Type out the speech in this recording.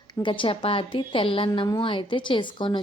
ఇంకా చపాతి తెల్లన్నము అయితే చేసుకొని.